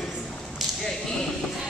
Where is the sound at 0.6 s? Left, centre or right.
Centre.